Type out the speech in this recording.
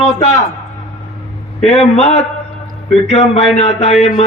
નહોતા, એ મત વિક્રમભાઈના હતા, એ મત.